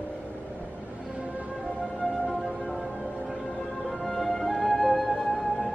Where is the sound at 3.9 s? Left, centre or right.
Centre.